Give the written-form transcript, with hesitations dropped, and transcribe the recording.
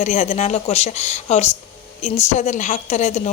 ಬರೀ 14 ವರ್ಷ. ಅವ್ರು ಇನ್ಸ್ಟಾದಲ್ಲಿ ಹಾಕ್ತಾರೆ, ಅದು.